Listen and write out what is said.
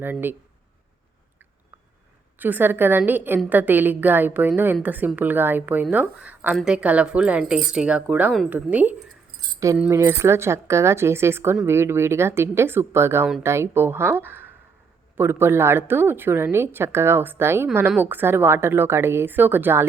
చూసారు కదండి ఎంత తేలిగ్గా అయిపోయిందో, ఎంత సింపుల్గా అయిపోయిందో, అంతే కలర్ఫుల్ అండ్ టేస్టీగా కూడా ఉంటుంది. 10 మినిట్స్లో చక్కగా చేసేసుకొని వేడి వేడిగా తింటే సూపర్గా ఉంటాయి. పోహా పొడి పొడిలాడుతూ చూడండి చక్కగా వస్తాయి. మనం ఒకసారి వాటర్లో కడిగేసి ఒక జాలి.